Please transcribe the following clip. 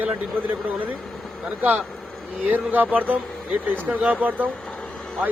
ఎలాంటి ఇబ్బంది లేకుండా ఉన్నది. కనుక ఈ ఏరును కాపాడుతాం, ఏట్ల ఇసుకను కాపాడుతాం. ఆ.